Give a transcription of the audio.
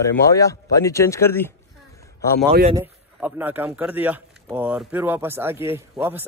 अरे माविया पानी चेंज कर दी। हाँ माविया ने अपना काम कर दिया और फिर वापस आके वापस।